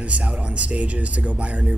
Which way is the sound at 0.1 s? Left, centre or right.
Right.